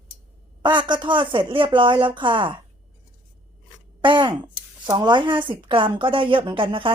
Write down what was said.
ป้าก็ทอดเสร็จเรียบร้อยแล้วค่ะ แป้ง 250 กรัมก็ได้เยอะเหมือนกันนะคะ